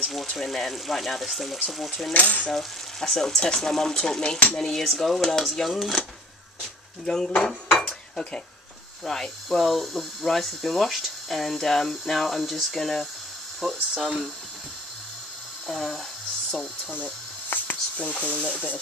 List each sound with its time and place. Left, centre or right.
0.0 s speech: centre
2.1 s cutlery: left
2.4 s frying: centre
4.9 s speech: centre
7.1 s frying: centre
7.8 s cutlery: left
9.0 s speech: centre
15.6 s speech: centre
16.9 s a sound: left
17.9 s speech: left
18.4 s frying: centre